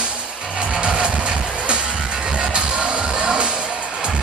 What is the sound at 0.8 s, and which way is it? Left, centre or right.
Vehicle, right.